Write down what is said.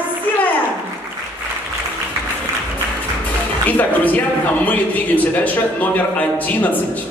Красивая! Итак, друзья, мы двигаемся дальше. Номер 11.